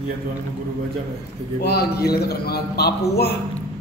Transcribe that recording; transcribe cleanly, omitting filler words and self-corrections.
Iya, Tuan Guru Bajang ya, TGB. Wah gila, itu keren banget. Papua.